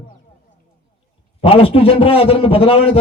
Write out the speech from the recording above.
ಬಹಳಷ್ಟು ಜನರು ಅದನ್ನು ಬದಲಾವಣೆ.